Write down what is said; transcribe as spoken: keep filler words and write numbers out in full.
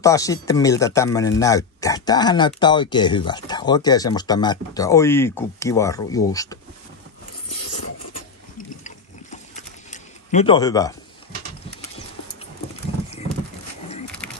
Taas sitten miltä tämmönen näyttää. Tämähän näyttää oikein hyvältä. Oikein semmoista mättöä. Oi kun kiva juusto. Nyt on hyvä.